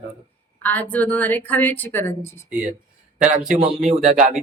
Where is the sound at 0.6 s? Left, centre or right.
Centre.